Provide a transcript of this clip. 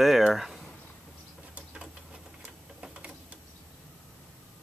There.